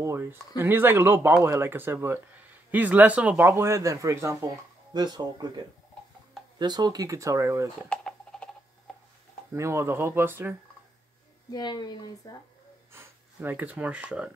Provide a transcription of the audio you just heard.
Boys. And he's like a little bobblehead, like I said, but he's less of a bobblehead than, for example, this Hulk. Look at this Hulk, you could tell right away. Look at. Meanwhile, the Hulkbuster. Yeah, I realize that. Like, it's more shut.